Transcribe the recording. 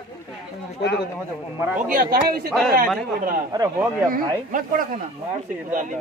कोई दिक्कत नहीं, हो जाएगा। हो गया, काहे वैसे कर रहा है, तोड़ रहा है? अरे हो गया भाई। मत पड़ा खाना। मार से।